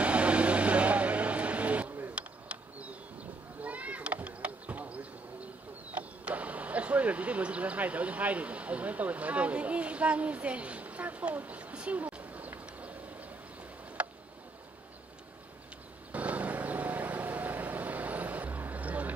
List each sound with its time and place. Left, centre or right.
0.0 s vehicle: right
2.1 s a sound: right
3.6 s meow: right
5.9 s speech: right
14.0 s a sound: right
16.1 s vehicle: right